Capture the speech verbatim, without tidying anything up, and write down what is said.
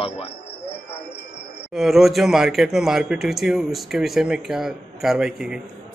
हुआ है। रोज जो मार्केट में मारपीट हुई थी उसके विषय में क्या कार्रवाई की गई?